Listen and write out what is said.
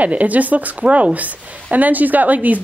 It just looks gross. And then she's got like these